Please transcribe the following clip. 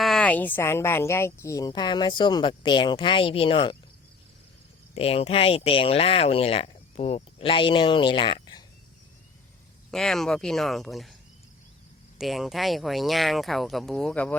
อีสานบ้านยายจีนพามาส้มบักแตงไทยพี่น้อง แตงไทยแตงลาวนี่ล่ะปลูกไร่หนึ่งนี่ล่ะ งามบ่พี่น้องพุ่นน่ะ แตงไทยข่อยย่างเข้ากระบูกับบ่